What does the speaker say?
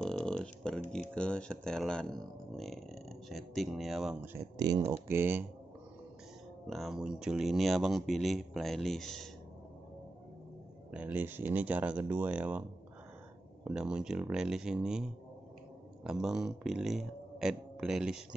Terus pergi ke setelan nih, setting nih ya bang, setting, oke. Nah, muncul ini abang pilih playlist. Playlist ini cara kedua ya bang. Udah muncul playlist ini, abang pilih add playlist.